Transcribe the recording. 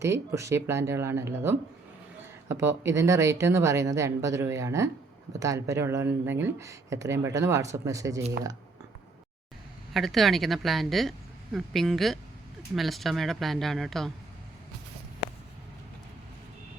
Bushy പ്ലാന്റുകളാണ് ഉള്ളതും. അപ്പോൾ ഇതിന്റെ റേറ്റ് എന്ന് പറയുന്നത് 80 രൂപയാണ്. അപ്പോൾ താല്പര്യമുള്ളവരുണ്ടെങ്കിൽ എത്രയും പെട്ടെന്ന് വാട്സപ്പ് മെസ്സേജ് ചെയ്യുക. അടുത്ത് കാണിക്കുന്ന പ്ലാന്റ് പിങ്ക് മെലസ്റ്റോമയുടെ പ്ലാന്റാണ് കേട്ടോ.